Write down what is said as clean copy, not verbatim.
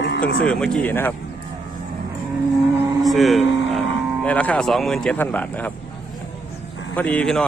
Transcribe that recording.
เพิ่งซื้อเมื่อกี้นะครับ ซื้อ ในราคา 27,000 บาทนะครับ พอดีพี่น้อง